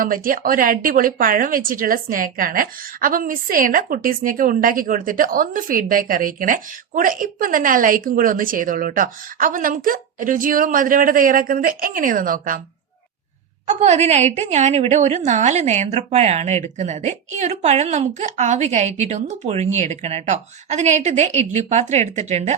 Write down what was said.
പറ്റിയ ഒരടിപൊളി പഴം വെച്ചിട്ടുള്ള സ്നാക്കാണ്. അപ്പം മിസ് ചെയ്യേണ്ട, കുട്ടീസിനൊക്കെ ഉണ്ടാക്കി കൊടുത്തിട്ട് ഒന്ന് ഫീഡ്ബാക്ക് അറിയിക്കണേ. കൂടെ ഇപ്പം തന്നെ ആ ലൈക്കും കൂടെ ഒന്ന് ചെയ്തോളൂ കേട്ടോ. അപ്പം നമുക്ക് രുചിയൂറും മധുരവട തയ്യാറാക്കുന്നത് എങ്ങനെയെന്ന് നോക്കാം. അപ്പോൾ അതിനായിട്ട് ഞാനിവിടെ ഒരു 4 നേന്ത്രപ്പഴമാണ് എടുക്കുന്നത്. ഈ ഒരു പഴം നമുക്ക് ആവി കയറ്റിയിട്ട് ഒന്ന് പുഴുങ്ങിയെടുക്കണം കേട്ടോ. അതിനായിട്ട് ഇതേ ഇഡ്ലി പാത്രം എടുത്തിട്ടുണ്ട്.